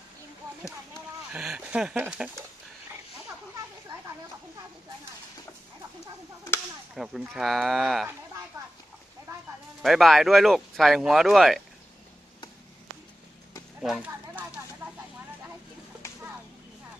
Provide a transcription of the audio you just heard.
กินกลัวไม่ทันแม่ว่า ไหนขอบคุณค่ะสวยๆก่อนเร็วขอบคุณค่ะสวยๆหน่อยไหนขอบคุณค่ะคุณพ่อคุณแม่หน่อย ขอบคุณค่ะ บ๊ายบายก่อนบ๊ายบายก่อนเร็ว bye bye ด้วยลูกใส่หัวด้วย ห่วง ก่อนบ๊ายบายก่อนบ๊ายบายใส่หัวเราจะให้กินข้าวกินข้าว